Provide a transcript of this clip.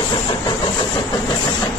(no speech)